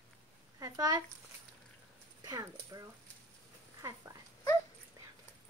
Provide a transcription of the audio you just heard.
High five. Pound it, bro. High five. Pound it.